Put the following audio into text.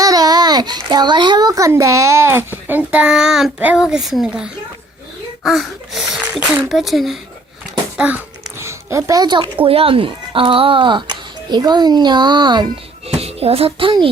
오늘은 이걸 해볼 건데 일단 빼보겠습니다. 아, 일단 빼주네. 됐다. 이거 빼줬고요. 이거는요, 이거 사탕이에요.